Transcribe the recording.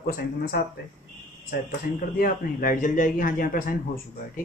आपको साइन करना 7 पे, 7 पर साइन कर दिया आपने, लाइट जल जाएगी। हाँ जी, यहाँ पर साइन हो चुका है, ठीक।